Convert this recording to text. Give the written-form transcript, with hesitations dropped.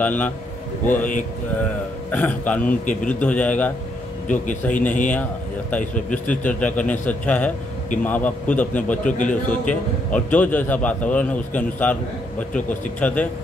निकालना वो एक कानून के विरुद्ध हो जाएगा, जो कि सही नहीं है। अतः इस पर विस्तृत चर्चा करने से अच्छा है कि माँ बाप खुद अपने बच्चों के लिए सोचें और जो जैसा वातावरण है उसके अनुसार बच्चों को शिक्षा दें।